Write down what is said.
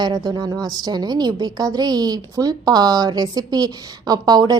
ಇರೋದು ನಾನು ಅಷ್ಟೇ. ನೀವು ಬೇಕಾದರೆ ಈ full recipe powder.